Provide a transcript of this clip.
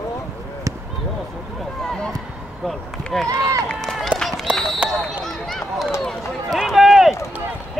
Gol. Tymek!